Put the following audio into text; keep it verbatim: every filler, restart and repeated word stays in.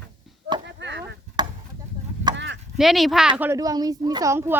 เนี่ยนี่ผ้าคนละดวงมีมีสองพวง.